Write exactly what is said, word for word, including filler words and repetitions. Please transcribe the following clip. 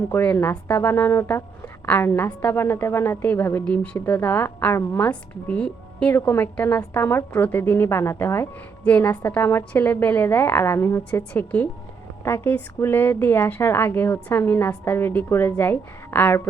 করে নাস্তা বানানোটা। আর নাস্তা বানাতে বানাতে এইভাবে ডিম সিদ্ধ দেওয়া, আর মাস্ট বি এরকম একটা নাস্তা আমার প্রতিদিনই বানাতে হয়, যে নাস্তাটা আমার ছেলে বেলে দেয় আর আমি হচ্ছে ছেঁকি। তাকে স্কুলে দিয়ে আসার আগে হচ্ছে আমি নাস্তা রেডি করে যাই। আর।